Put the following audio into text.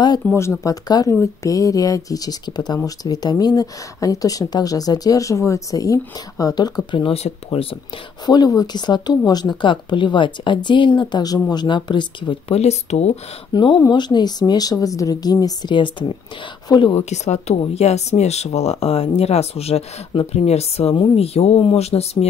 Можно подкармливать периодически, потому что витамины, они точно так же задерживаются и только приносят пользу. Фолиевую кислоту можно как поливать отдельно, также можно опрыскивать по листу, но можно и смешивать с другими средствами. Фолиевую кислоту я смешивала не раз уже, например, с мумиё можно смешивать.